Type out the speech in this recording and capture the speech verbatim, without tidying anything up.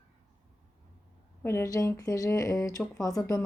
Böyle renkleri çok fazla dönmemesi.